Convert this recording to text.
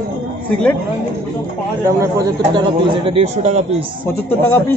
সিগলেট? এটা আপনার 75 টাকা পিস, এটা 150 টাকা পিস। 75 টাকা পিস।